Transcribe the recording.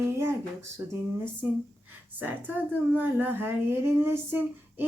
Yer gök su dinlesin. Sert adımlarla her yer inlesin.